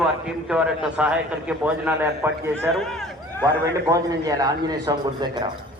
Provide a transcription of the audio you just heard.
వారి టీంకి వారి యొక్క సహాయకులకి భోజనాలు ఏర్పాటు చేశారు. వారు వెళ్ళి భోజనం చేయాలి ఆంజనేయ స్వామి గుడి దగ్గర.